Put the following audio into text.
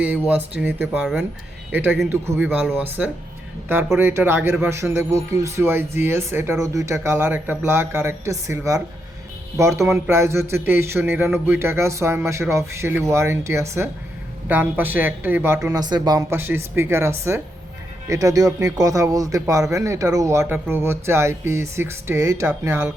এই ওয়াচটি নিতে পারবেন, এটা কিন্তু খুবই ভালো আছে। তারপরে এটার আগের ভার্সন দেখবো QCY GS, এটারও দুইটা কালার, একটা ব্ল্যাক আর একটা সিলভার। বর্তমান প্রাইস হচ্ছে 2399 টাকা, 6 মাসের অফিসিয়ালি ওয়ারেন্টি আছে। ডান পাশে একটাই বাটন আছে, বাম পাশে স্পিকার আছে, এটা দিয়েও আপনি কথা বলতে পারবেন। এটারও ওয়াটারপ্রুফ হচ্ছে IP68, আপনি হালকা।